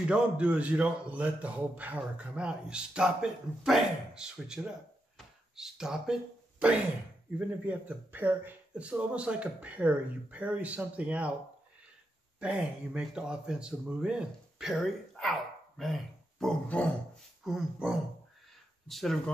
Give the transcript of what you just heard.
You don't do is you don't let the whole power come out. You stop it and bang, switch it up. Stop it, bang. Even if you have to parry, it's almost like a parry. You parry something out, bang, you make the offensive move in. Parry out, bang, boom, boom, boom, boom. Instead of going